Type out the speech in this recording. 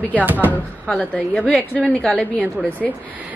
अभी क्या हालत है ये। अभी एक्चुअली मैंने निकाले भी हैं थोड़े से।